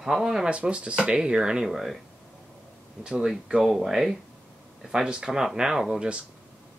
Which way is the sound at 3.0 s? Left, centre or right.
Centre.